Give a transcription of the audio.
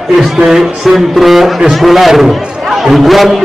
Este centro escolar, el cual